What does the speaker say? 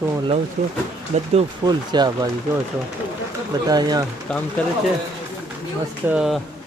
હું લઉં છું. બધું ફૂલ છે આ બાજુ, જો છો, બધા અહીંયા કામ કરે છે મસ્ત.